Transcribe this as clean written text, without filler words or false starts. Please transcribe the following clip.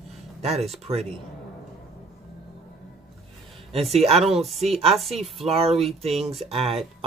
That is pretty. And see, I see flowery things at